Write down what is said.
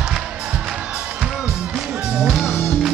1, 2, 3.